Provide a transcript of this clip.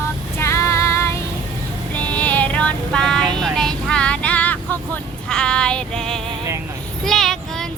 ใจ เร่ร่อนไปในฐานะของคนขายแรง แรงหน่อย แลกเงิน